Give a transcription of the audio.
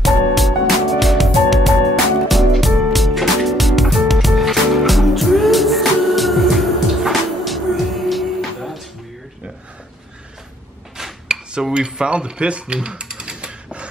That's weird. Yeah. So we found the piston.